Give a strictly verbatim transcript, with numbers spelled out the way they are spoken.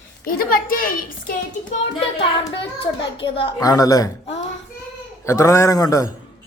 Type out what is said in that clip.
ഇത് മറ്റേ skating board card വെച്ചുണ്ടാക്കിയതാ. ആണല്ലേ? എത്ര നേരം കൊണ്ട്?